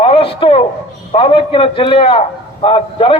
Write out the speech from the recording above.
ಬಹಳಷ್ಟು ತಾಲೂಕಿನ ಜಿಲ್ಲೆಯ ಜನ.